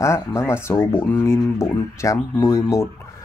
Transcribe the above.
Mang mã số 4411.